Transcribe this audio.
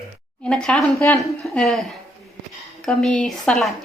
นี่นะคะเพื่อนๆ เออ ก็มีสลัด